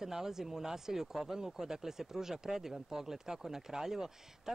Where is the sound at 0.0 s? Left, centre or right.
Centre.